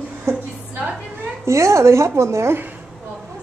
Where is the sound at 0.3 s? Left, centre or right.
Right.